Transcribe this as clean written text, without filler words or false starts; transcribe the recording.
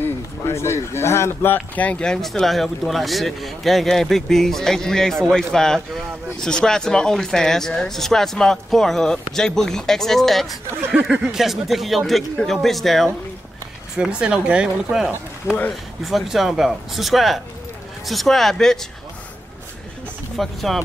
Appreciate it, gang. Behind the block, gang, gang. We still out here. We doing our shit. Gang, gang, Big B's, 838485. Subscribe to my OnlyFans. Subscribe to my Pornhub, J Boogie XXX. Catch me dicking your dick, your bitch down. You feel me? This ain't no game on the ground. What? You fuck you talking about? Subscribe. Subscribe, bitch. Fuck you talking about?